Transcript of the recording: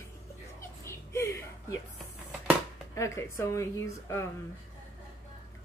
Yes. Okay, so we use.